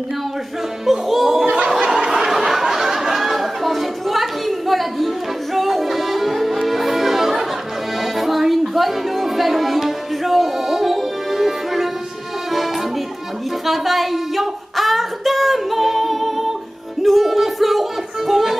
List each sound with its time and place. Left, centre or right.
0.8 s music: centre
1.8 s a sound: centre
2.0 s a sound: centre
8.0 s music: centre
13.7 s female singing: centre
17.0 s music: centre